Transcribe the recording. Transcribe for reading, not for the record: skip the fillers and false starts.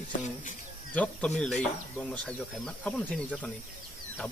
Chwng jotto mililai bongno sahajyo khaiman, abono chini jotoni.